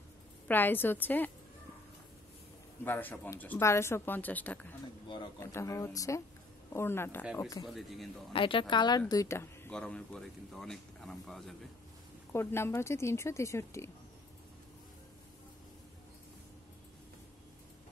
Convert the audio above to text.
Price হচ্ছে 1250। 1250 টাকা। অনেক বড়। এটা হচ্ছে ওড়নাটা। ওকে, আর এটার কালার দুইটা। গরমে পরে কিন্তু অনেক আরাম পাওয়া যাবে। কোড নাম্বার হচ্ছে 363।